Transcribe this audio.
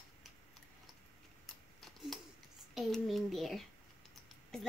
It's aiming there.